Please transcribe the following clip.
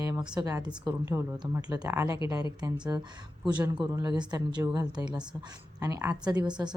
मग सगळं आधीच करून ठेवलं होतं. म्हटलं त्या आल्या की डायरेक्ट त्यांचं पूजन करून लगेच त्यांना जेवू घालता येईल असं. आणि आजचा दिवस असा.